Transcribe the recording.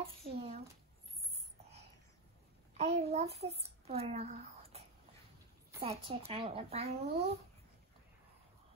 You. I love this world, said Chicago Bunny.